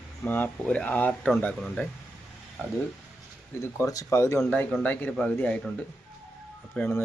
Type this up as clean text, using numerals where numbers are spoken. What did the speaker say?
മാപ്പ് ഒരു ആർട്ട് ഉണ്ടാക്കുന്നുണ്ട്. ഇത് കുറച്ച് പകുതി ഉണ്ടാക്കിയൊരു പകുതി ആയിട്ടുണ്ട്. അപ്പോഴാണ്.